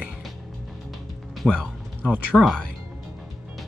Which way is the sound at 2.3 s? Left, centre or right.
Centre.